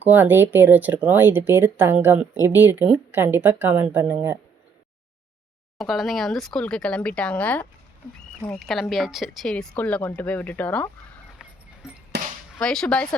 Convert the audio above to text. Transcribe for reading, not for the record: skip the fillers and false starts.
அதே பேர் வச்சுருக்குறோம். இது பேர் தங்கம். எப்படி இருக்குன்னு கண்டிப்பாக கமெண்ட் பண்ணுங்கள். குழந்தைங்க வந்து ஸ்கூலுக்கு கிளம்பிட்டாங்க. கிளம்பியாச்சு. சரி, ஸ்கூலில் கொண்டு போய் விட்டுட்டு வரோம். வைஷு பாய்.